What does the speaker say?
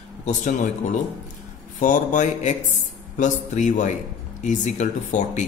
Question നോക്കിക്കോളൂ. 4 by x plus 3y is equal to 40.